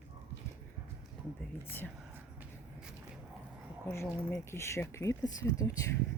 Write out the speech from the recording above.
Дивіться. Покажу вам, які ще квіти цвітуть.